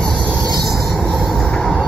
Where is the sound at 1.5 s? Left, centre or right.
Centre.